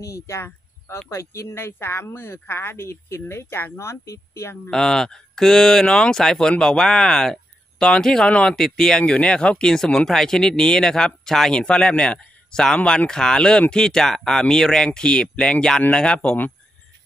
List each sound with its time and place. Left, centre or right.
0.0 s speech: left
4.6 s speech: centre